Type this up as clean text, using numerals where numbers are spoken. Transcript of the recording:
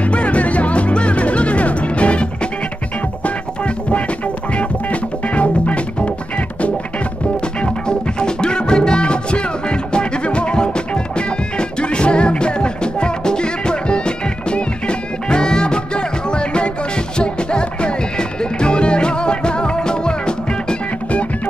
Wait a minute, y'all. Wait a minute. Look at here. Do the breakdown, children, if you wanna. Do the shaft and the funky bird. Grab a girl and make her shake that thing. They're doing it all around the world.